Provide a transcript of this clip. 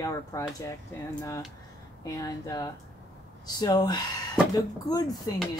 Hour project, and so the good thing